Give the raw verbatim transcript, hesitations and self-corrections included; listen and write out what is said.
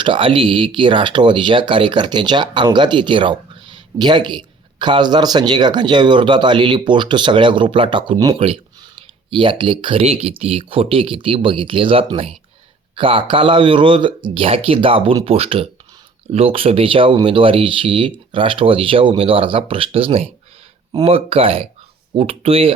आली की राष्ट्रवादीच्या कार्यकर्त्यांच्या अंगात येते राव. घ्या की खासदार संजय काकांच्या विरोधात आलेली पोस्ट सगळ्या ग्रुपला टाकून मोकळे. यातले खरे किती, खोटे किती बघितले जात नाही. काकाला विरोध, घ्या की दाबून पोस्ट. लोकसभेच्या उमेदवारीची राष्ट्रवादीच्या उमेदवाराचा प्रश्नच नाही. मग काय उठतोय.